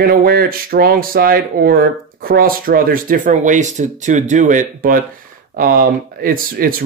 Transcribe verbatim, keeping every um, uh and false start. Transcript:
Gonna wear it strong side or cross draw. There's different ways to, to do it, but um, it's, it's